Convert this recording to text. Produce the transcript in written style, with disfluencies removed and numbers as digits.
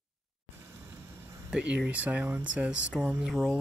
The eerie silence as storms roll.